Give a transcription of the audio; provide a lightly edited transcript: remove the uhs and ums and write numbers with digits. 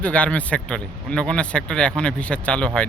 Garments সেক্টরে, অন্য কোনো সেক্টরে এখনও ভিসা চালু হয়নি।